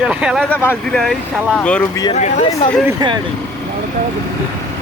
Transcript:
এলাই যা বাস দিলে এই শালা। গরু বিয়ের। এলাই বাস দিলে।